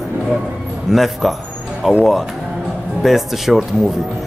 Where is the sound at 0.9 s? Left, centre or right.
Centre.